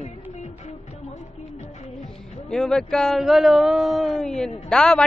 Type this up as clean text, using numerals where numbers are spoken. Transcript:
கால்களோ. டா.